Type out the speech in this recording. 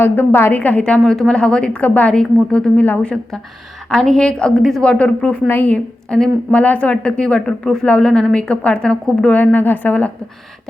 एकदम बारीक आहे, त्यामुळे तुम्हाला हवं तितकं बारीक मोठं तुम्ही लावू शकता. आणि हे एक अगदीच वॉटरप्रूफ नाही आहे आणि मला असं वाटतं की वॉटरप्रूफ लावलं ना, मेकअप काढताना खूप डोळ्यांना घासावं लागतं.